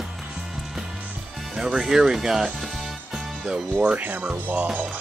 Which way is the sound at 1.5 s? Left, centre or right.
Centre.